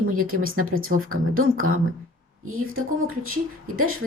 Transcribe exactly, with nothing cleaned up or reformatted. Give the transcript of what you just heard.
якимись напрацьовками, думками. І в такому ключі йдеш.